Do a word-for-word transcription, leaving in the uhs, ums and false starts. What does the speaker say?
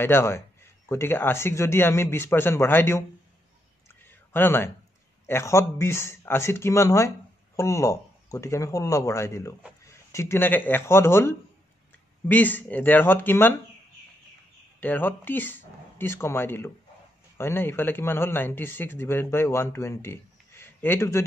ফাইদা হয়। গতিকে আশীক যদি আমি বিছ পাৰ্চেণ্ট বঢ়াই দিওঁ, হয়নে নাই? এশত বিছ, আশীত কিমান হয়? ষোল্ল। গতিকে আমি ষোল্ল বঢ়াই দিলোঁ। ঠিক তেনেকৈ এশত হ'ল বিছ, ডেৰশত কিমান? ডেৰশত ত্ৰিছ, ত্ৰিছ কমাই দিলোঁ, হয়নে? ইফালে কিমান হ'ল? Ninety six divided by one twenty. এইটোক যদি।